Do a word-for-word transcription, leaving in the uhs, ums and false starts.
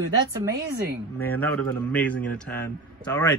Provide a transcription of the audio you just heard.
That's amazing. Man, that would have been amazing in a ten. All right.